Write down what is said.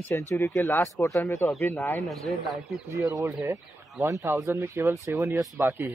Century के last quarter में, तो अभी 993 ईयर ओल्ड है, 1000 में केवल 7 इयर्स बाकी है।